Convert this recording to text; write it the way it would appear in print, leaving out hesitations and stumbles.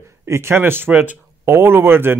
It can spread all over the